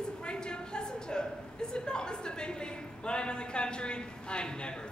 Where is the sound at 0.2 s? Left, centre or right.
Left.